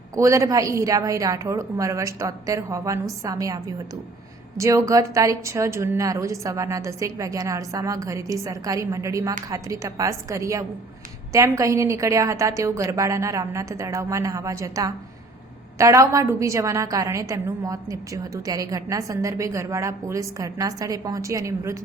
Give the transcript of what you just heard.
કોદરભાઈ હીરાભાઈ રાઠોડ, ઉંમર વર્ષ 73 હોવાનું સામે આવ્યું હતું. જેઓ ગત તારીખ 6 જૂનના રોજ સવારના 10એક વાગ્યાના અરસામાં ઘરેથી સરકારી મંડળીમાં ખાતરી તપાસ કરી આવું તેમ કહીને નીકળ્યા હતા. તેઓ ગરબાડાના રામનાથ તળાવમાં નહાવા જતા તળાવમાં ડૂબી જવાના કારણે તેમનું મોત નીપજ્યું હતું. ત્યારે ઘટના સંદર્ભે ગરબાડા પોલીસ ઘટના સ્થળે પહોંચી અને મૃત